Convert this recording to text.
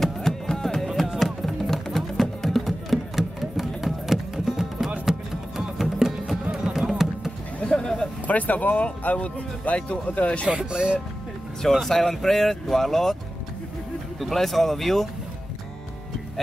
First of all, I would like to utter a short prayer, short silent prayer to our Lord, to bless all of you.